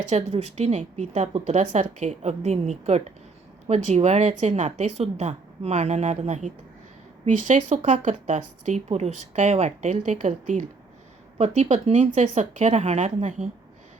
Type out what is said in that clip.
त्याच्या दृष्टीने पिता पुत्रासारखे अगदी निकट व जिव्हाळ्याचे नातेसुद्धा मानणार नाहीत. विषयसुखाकरता स्त्री पुरुष काय वाटेल ते करतील. पतीपत्नींचे सख्य राहणार नाही.